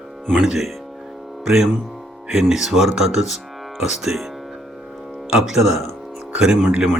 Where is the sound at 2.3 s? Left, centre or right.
Centre.